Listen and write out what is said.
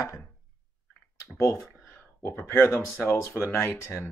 Both will prepare themselves for the night and